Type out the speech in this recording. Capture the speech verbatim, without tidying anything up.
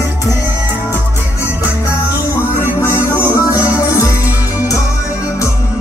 (no speech)